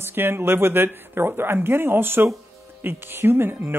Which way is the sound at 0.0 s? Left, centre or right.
Right.